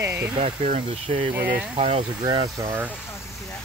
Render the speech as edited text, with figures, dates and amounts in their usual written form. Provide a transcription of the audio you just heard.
So back there in the shade where those piles of grass are.